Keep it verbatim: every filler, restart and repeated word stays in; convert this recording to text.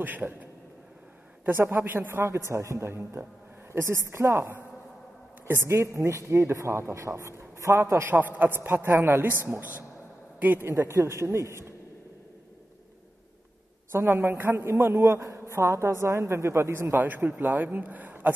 Durchhält. Deshalb habe ich ein Fragezeichen dahinter. Es ist klar, es geht nicht jede Vaterschaft. Vaterschaft als Paternalismus geht in der Kirche nicht. Sondern man kann immer nur Vater sein, wenn wir bei diesem Beispiel bleiben, als